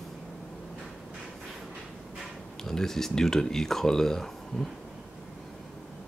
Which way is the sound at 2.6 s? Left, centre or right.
Centre.